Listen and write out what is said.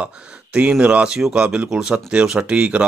तीन राशियों का बिल्कुल सत्य और सटीक।